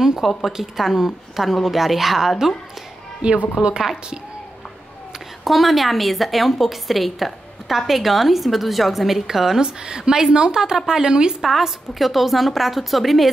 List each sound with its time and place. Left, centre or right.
0.2 s a woman's voice: centre
3.2 s a woman's voice: right
3.7 s speech: centre
5.4 s a woman's voice: centre; by 11.3 s right
11.4 s a woman's voice: centre